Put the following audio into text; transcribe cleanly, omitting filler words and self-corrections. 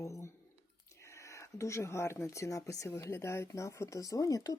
Дуже гарно ці написи виглядають на фотозоні. Тут